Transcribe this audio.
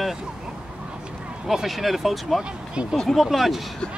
Professionele foto's gemaakt. Voor voetbalplaatjes.